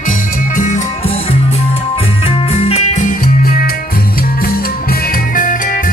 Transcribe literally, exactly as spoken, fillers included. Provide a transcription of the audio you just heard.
(no speech)